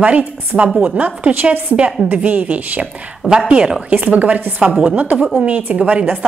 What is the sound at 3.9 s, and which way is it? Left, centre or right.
A woman's voice, right.